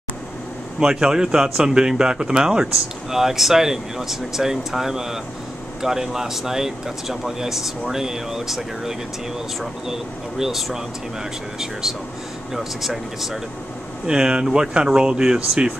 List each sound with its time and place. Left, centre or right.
0.7 s speech: centre
10.4 s speech: centre
12.5 s speech: centre
14.0 s speech: centre